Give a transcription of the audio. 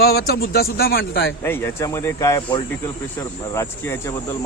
बाबतचा मुद्दा सुद्धा मांडताय. नाही, याच्यामध्ये काय पॉलिटिकल प्रेशर, राजकीय याच्याबद्दल.